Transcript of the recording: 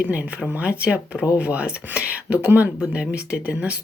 Інформація про вас. Документ буде містити наступне.